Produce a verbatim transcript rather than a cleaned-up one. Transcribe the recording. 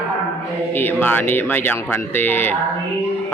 อิมานิมะยัง ภันเต